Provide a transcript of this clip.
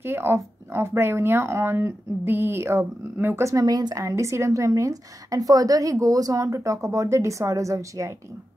Okay, of Bryonia on the mucous membranes and the serous membranes, and further he goes on to talk about the disorders of GIT.